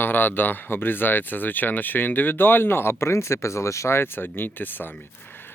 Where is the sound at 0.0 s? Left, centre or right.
Left.